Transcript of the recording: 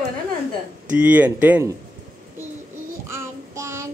भन न अन्त। TEN 10. TEN 10.